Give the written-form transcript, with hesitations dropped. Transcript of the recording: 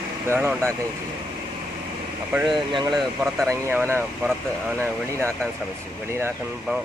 ബഹളം ഉണ്ടാക്കുകയും ചെയ്തു. അപ്പോൾ ഞങ്ങൾ പുറത്തിറങ്ങി അവനെ വെളിയിലാക്കാൻ ശ്രമിച്ചു. വെളിയിലാക്കുമ്പോൾ.